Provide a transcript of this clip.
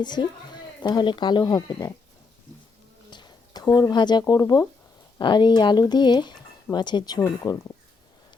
তাহলে কালো হবে না। থোর ভাজা করব আর এই আলু দিয়ে মাছের ঝোল করব।